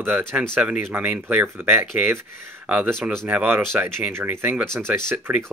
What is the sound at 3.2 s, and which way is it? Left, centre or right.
Speech, right.